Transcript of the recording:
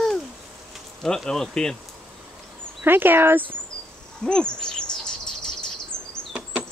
Oh, that one's peeing. Hi, cows. Move.